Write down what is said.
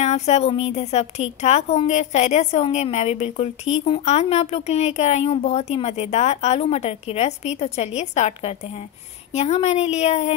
आप सब? उम्मीद है सब ठीक ठाक होंगे, खैरियत से होंगे। मैं भी बिल्कुल ठीक हूँ। आज मैं आप लोग के लिए लेकर आई हूँ बहुत ही मज़ेदार आलू मटर की रेसिपी। तो चलिए स्टार्ट करते हैं। यहाँ मैंने लिया है।